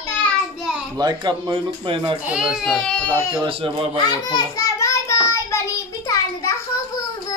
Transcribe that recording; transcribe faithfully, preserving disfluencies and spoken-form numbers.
Beğendim. Like atmayı unutmayın arkadaşlar. Hadi arkadaşlar bay bay yapalım. Arkadaşlar bay bay. Ben bir tane daha buldum.